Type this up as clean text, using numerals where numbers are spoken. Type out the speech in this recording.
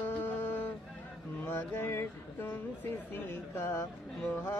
मगर तुमसे सीखा।